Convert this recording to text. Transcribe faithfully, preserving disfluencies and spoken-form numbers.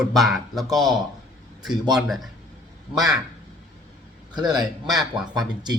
ทบาทแล้วก็ถือบอลน่ะ มาก เขาเรียกอะไรมากกว่าความเป็นจริง